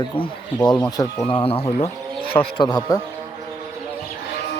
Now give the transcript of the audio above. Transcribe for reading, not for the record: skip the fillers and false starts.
আলাইকুম। বোয়াল মাছের পোনা আনা হলো ষষ্ঠ ধাপে।